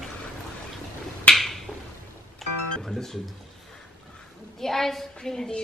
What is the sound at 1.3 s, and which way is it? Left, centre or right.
Finger snapping, centre.